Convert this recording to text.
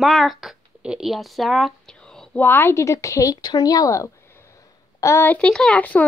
Mark. Yes, Sarah. Why did the cake turn yellow? I think I accidentally.